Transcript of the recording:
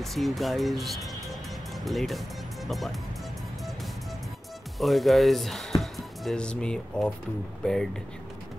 See you guys later. Bye bye. Okay guys, this is me off to bed.